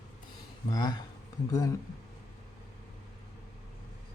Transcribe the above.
มาเพื่อนๆ